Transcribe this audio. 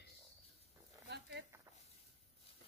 Bakit?